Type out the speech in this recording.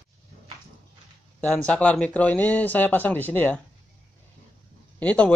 Dan saklar mikro ini saya pasang di sini ya. Ini tombol.